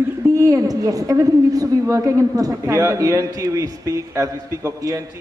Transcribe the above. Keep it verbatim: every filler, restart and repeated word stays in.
The E N T, yes, everything needs to be working in perfect timetable. Here, E N T, we speak, as we speak of E N T,